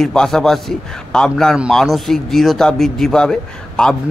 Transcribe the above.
পাশাপাশি আপনার মানসিক দৃঢ়তা বৃদ্ধি পাবে।